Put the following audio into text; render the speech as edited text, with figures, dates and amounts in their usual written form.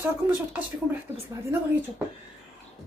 شعركم باش ما تبقاش فيكم ريحه البصله. هذه الا بغيتو.